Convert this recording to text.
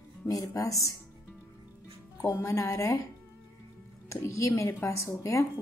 मेरे पास कॉमन आ रहा है, तो ये मेरे पास हो गया।